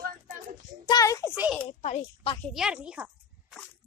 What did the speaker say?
Está, déjese pajerear, mija.